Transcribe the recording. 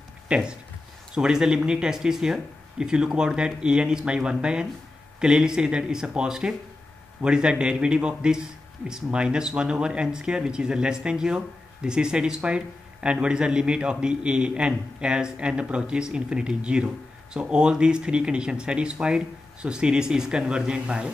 Test. So what is the limit test is here? If you look about that, an is my 1 by n, clearly say that it's a positive. What is the derivative of this? It's minus 1 over n square, which is a less than 0. This is satisfied. And what is the limit of the an as n approaches infinity? 0. So all these three conditions satisfied. So series is convergent by.